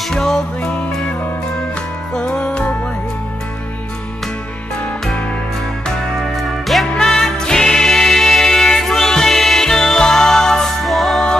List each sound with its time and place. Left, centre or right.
0.1 s music: centre
2.1 s music: centre
5.9 s music: centre